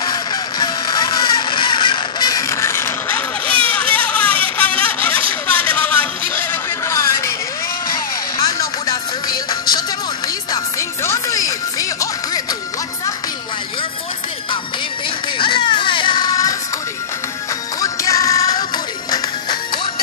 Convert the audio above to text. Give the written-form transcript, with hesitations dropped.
I no good as for real. Shut them out, please stop sing. Don't do it. Me upgrade to WhatsApp pin while your phone still up. Ping, ping, ping. Good girls, goodie. Good girl, goodie. Good.